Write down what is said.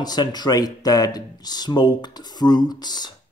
Concentrated smoked fruits.